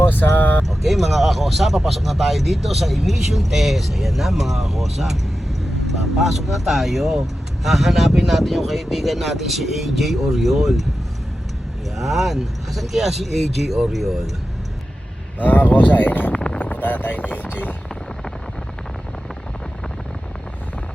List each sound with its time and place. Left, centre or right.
0.0 s vehicle: left
0.7 s speech: centre
11.9 s speech: centre
15.4 s speech: left